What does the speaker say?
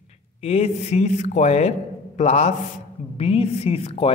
AC square plus BC square.